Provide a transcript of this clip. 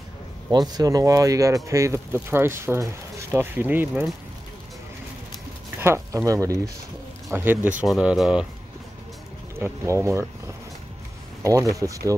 Once in a while, you gotta pay the price for stuff you need, man. Ha! I remember these. I hid this one at Walmart. I wonder if it's still